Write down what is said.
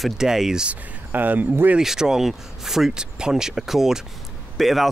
For days. Really strong fruit punch accord, bit of